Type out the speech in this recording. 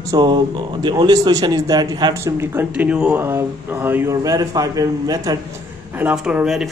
So the only solution is that you have to simply continue your verify payment method, and after